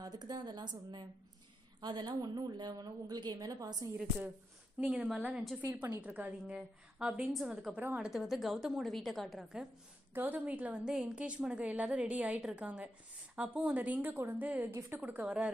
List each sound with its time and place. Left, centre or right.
0.0 s a woman's voice: right
3.9 s a woman's voice: right
5.9 s a woman's voice: right
7.3 s a woman's voice: centre
7.7 s a woman's voice: right
8.0 s a woman's voice: centre
10.1 s a woman's voice: right
10.9 s a woman's voice: centre
14.7 s a woman's voice: right
15.0 s a woman's voice: right